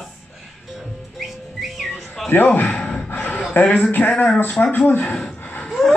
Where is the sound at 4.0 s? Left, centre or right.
Centre.